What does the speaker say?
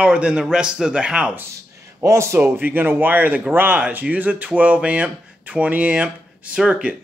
Than the rest of the house. Also, if you're going to wire the garage, use a 12 amp, 20 amp circuit.